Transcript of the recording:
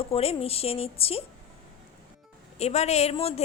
করে মিশিয়ে নিচ্ছি। এবারে এর মধ্যে